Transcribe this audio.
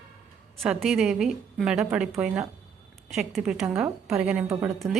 సతీదేవి మెడ పడిపోయిన శక్తిపీఠంగా పరిగణింపబడుతుంది.